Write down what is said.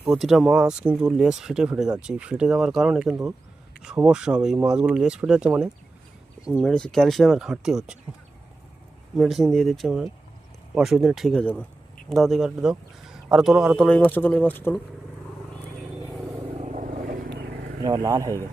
প্রতিটা মাছ কিন্তু লেজ ফেটে ফেটে যাচ্ছে। এই ফেটে যাওয়ার কারণে কিন্তু সমস্যা হবে। এই মাছগুলো লেজ ফেটে যাচ্ছে মানে মেডিসিন ক্যালসিয়ামের ঘাটতি হচ্ছে। মেডিসিন দিয়ে দিচ্ছে, মানে অসুবিধা ঠিক হয়ে যাবে। দাও দেখি আরেকটু দাও, আরও তোলো, আরও তোলো, এই মাছটা তোলো, এই মাছটা তোলো। এটা আবার লাল হয়ে গেছে।